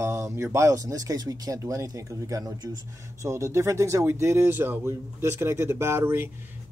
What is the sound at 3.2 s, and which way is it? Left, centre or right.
A man's voice, right.